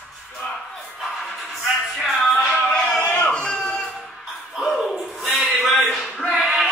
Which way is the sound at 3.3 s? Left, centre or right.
Centre.